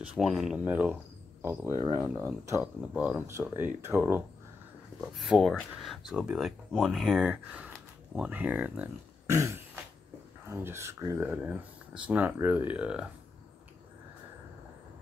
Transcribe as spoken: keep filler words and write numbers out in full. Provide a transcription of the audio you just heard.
Just one in the middle, all the way around on the top and the bottom, so eight total, but four. So it'll be like one here, one here, and then let me just screw that in. It's not really uh,